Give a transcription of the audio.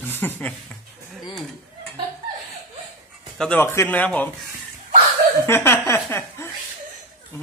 สะดวกขึ้นนะครับผม